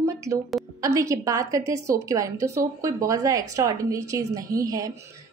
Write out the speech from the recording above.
मत लो। अब देखिए बात करते हैं सोप के बारे में। तो सोप कोई बहुत ज़्यादा एक्स्ट्रा ऑर्डिनरी चीज़ नहीं है।